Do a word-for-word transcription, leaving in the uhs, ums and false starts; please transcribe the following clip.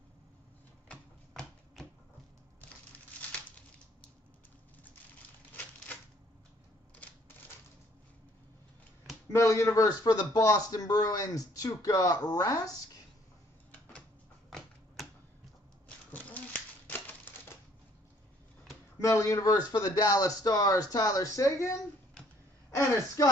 Metal Universe for the Boston Bruins, Tuukka Rask. Metal Universe for the Dallas Stars, Tyler Seguin. And a Scott.